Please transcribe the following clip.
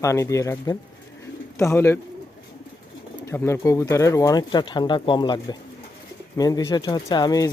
পানি দিয়ে রাখবেন, তাহলে আপনার কবুতরের অনেকটা ঠান্ডা কম লাগবে। মেন বিষয়টা হচ্ছে আমি।